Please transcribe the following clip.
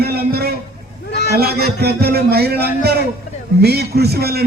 పిల్లలందరూ అలాగే పెద్దలు, మహిళలందరూ మీ కృషి వల్ల.